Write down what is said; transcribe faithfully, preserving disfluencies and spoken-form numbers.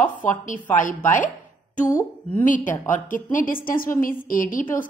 Forty five by two metre. और कितने distance पे, means A D पे।